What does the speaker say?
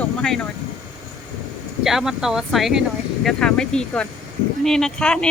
ส่งมาให้หน่อย จะเอามาต่อใส่ให้หน่อย เดี๋ยวถามไม่ทีก่อน นี่นะคะ